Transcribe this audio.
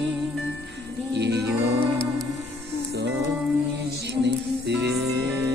Ее солнечный свет.